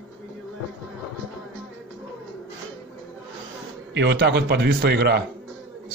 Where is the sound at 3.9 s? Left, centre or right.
Right.